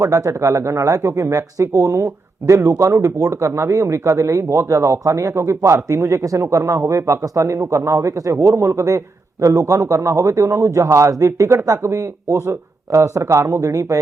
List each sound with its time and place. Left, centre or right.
0.0 s speech: right
0.3 s speech: right